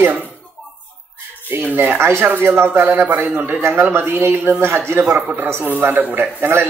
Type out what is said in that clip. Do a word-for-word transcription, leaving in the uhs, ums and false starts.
പിന്നെ ആയിഷ റളിയല്ലാഹു തആല പറയുന്നുണ്ട്, ഞങ്ങൾ മദീനയിൽ നിന്ന് ഹജ്ജിന് പുറപ്പെട്ടു റസൂലുള്ളാഹിന്റെ കൂടെ. ഞങ്ങൾ.